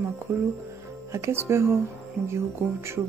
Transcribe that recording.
Makuru agezweho mu gihugu c'u.